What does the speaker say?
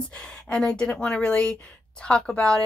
And I didn't want to really talk about it.